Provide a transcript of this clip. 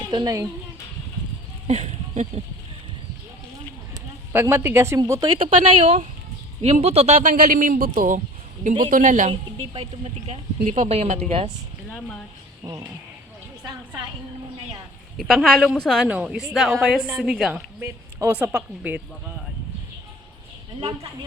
Ito na eh. Pag matigas yung buto, ito pa na yo. Yung buto, tatanggalin mo yung buto. Yung buto na lang. Hindi pa ito matigas. Hindi pa ba yung matigas? Salamat. Oo. Isang saing muna yan. Ipanghalo mo sa ano, isda o kaya sa sinigang. Pakbet. O sa pakbit. Baka Ang langka.